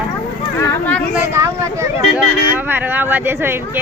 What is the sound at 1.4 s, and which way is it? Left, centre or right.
Speech, centre.